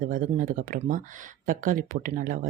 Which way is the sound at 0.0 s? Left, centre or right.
Right.